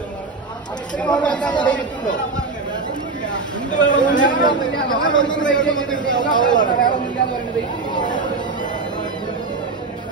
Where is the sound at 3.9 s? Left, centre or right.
Left.